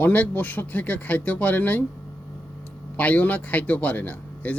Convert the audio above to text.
অনেক বছর থেকে খাইতে পারে নাই, পাইও না, খাইতেও পারে না। এই।